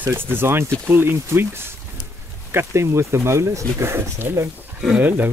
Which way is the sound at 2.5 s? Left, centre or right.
Right.